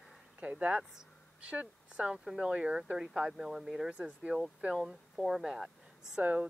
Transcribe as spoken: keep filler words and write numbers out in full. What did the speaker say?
Okay, that should sound familiar. thirty-five millimeters is the old film format. So